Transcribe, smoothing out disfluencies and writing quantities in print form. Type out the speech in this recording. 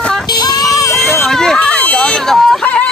Trời.